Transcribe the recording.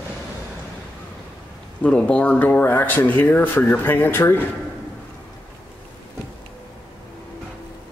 Little barn door action here for your pantry.